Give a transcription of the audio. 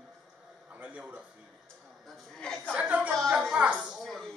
Angalia Raphinha. Sasa ungepiga pass.